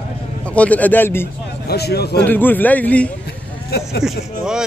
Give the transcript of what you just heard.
قلت الادالبي، انت تقول فلايفلي.